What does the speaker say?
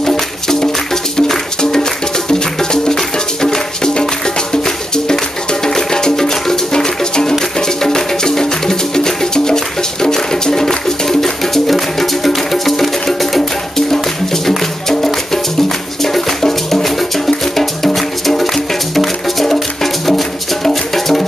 (no speech)